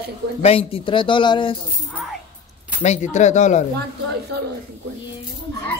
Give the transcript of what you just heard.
23 dólares. 23 dólares. ¿Cuánto hay solo de 50?